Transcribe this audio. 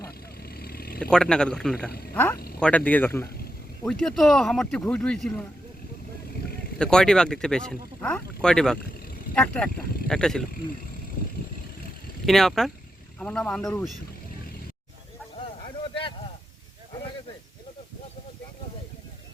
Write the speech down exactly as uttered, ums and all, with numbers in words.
এ কটা নাগাদ ঘটনাটা? হ্যাঁ? কটার দিকে ঘটনা? ওইটা তো আমার তো ঘুই টুই ছিল না। তো কয়টি বাঘ দেখতে পেয়েছেন? হ্যাঁ? কয়টি বাঘ? একটা একটা। একটা ছিল। হুম। কি নাম আপনার? আমার নাম আন্দারু বসু।